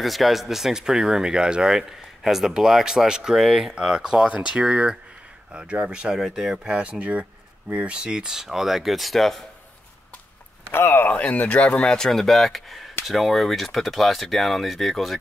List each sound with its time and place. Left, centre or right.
0.0 s speech: centre
6.2 s speech: centre
6.8 s speech: right; by 9.5 s centre
11.1 s speech: left
11.9 s speech: centre